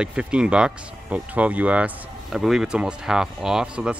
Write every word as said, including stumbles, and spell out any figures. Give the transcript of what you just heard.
Like fifteen bucks, about twelve U S. I believe it's almost half off, so that's